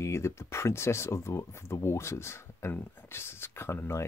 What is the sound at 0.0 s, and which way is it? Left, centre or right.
Speech, left.